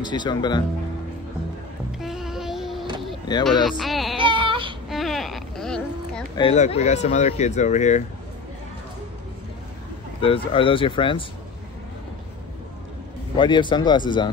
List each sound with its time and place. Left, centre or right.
0.0 s speech: centre
2.0 s a sound: centre
3.6 s speech: centre
4.2 s baby cry: centre
4.8 s a sound: centre
6.3 s speech: centre
10.2 s speech: centre
13.4 s speech: centre